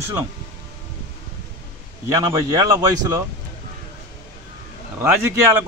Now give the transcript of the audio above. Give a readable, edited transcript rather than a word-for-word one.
మనుషులం 80 ఏళ్ల వయసులో రాజకీయాల.